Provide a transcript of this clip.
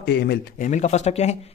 AML। AML का first step क्या है?